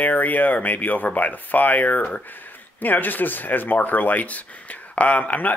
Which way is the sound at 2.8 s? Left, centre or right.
Left.